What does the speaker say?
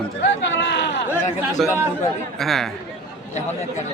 হ্যাঁ। এখন এক।